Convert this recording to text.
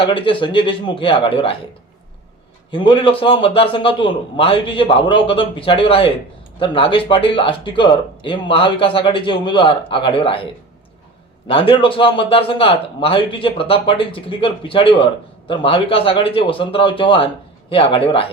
आघाडीचे संजय देशमुख हे आघाडीवर आहेत. हिंगोली लोकसभा मतदारसंघातून महायुतीचे बाबूराव कदम पिछाडीवर आहेत, तर नागेश पाटील आष्टीकर हे महाविकास आघाडीचे उमेदवार आघाडीवर आहेत. नांदेड लोकसभा मतदारसंघात महायुतीचे प्रताप पाटील चिखलीकर पिछाडीवर, तर महाविकास आघाडीचे वसंतराव चव्हाण हे आघाडीवर आहेत.